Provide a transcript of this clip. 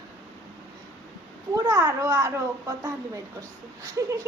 পুরা আরো আরো কথা হানি বাইর করছে।